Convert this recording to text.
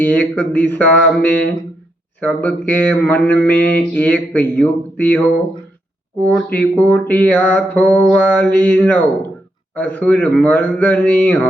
एक दिशा में, सबके मन में एक युक्ति हो। कोटि कोटि हाथों वाली नौ असुर मर्दनी।